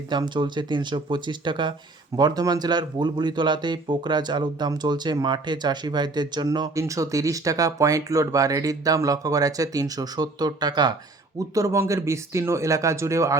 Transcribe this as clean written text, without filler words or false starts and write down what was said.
দাম চলছে 325 টাকা। বর্ধমান জেলার বুলবুলিতলাতে পোখরাজ আলুর দাম চলছে মাঠে চাষি ভাইদের জন্য 330 টাকা। পয়েন্ট লোড বা রেডির দাম লক্ষ্য করা যাচ্ছে 370 টাকা। উত্তরবঙ্গের বিস্তীর্ণ এলাকা জুড়েও।